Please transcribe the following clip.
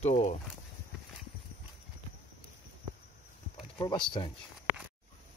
Pode pôr bastante.